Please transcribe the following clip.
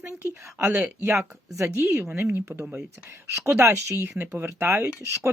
Але як за дією вони мені подобаються. Шкода, що їх не повертають. Шкода.